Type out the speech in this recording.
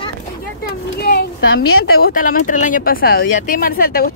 Yo también. ¿También te gusta la maestra del año pasado? ¿Y a ti, Marcel, te gusta?